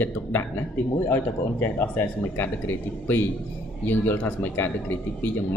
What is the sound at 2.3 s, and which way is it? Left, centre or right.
A man's voice, left.